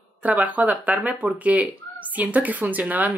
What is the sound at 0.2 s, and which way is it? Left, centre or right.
Speech, right.